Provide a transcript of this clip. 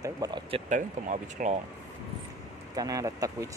ទៅបិទឲ្យជិតទៅកុំឲ្យវាឆ្លងកាលណាដែលទឹកវា។